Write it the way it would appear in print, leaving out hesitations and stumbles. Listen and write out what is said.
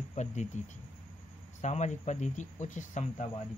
पद्धति थी। सामाजिक पद्धति उच्च समतावादी।